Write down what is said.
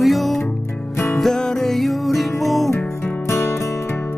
よ、誰よりも。